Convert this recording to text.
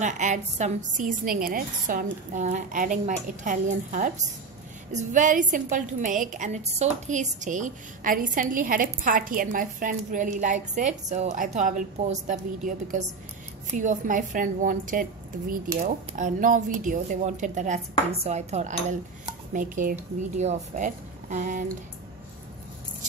Add some seasoning in it, so I'm adding my Italian herbs. It's very simple to make and it's so tasty. I recently had a party and my friend really likes it, so I thought I will post the video because few of my friend wanted the video, no video, they wanted the recipe, so I thought I will make a video of it. And